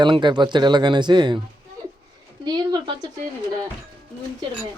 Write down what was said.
ఎలంకాయ పచ్చడి ఎలాగనేసి. నేను కూడా పచ్చడి చేయను కూడా, ముంచడమే.